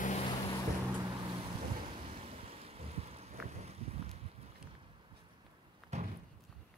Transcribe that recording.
(no speech)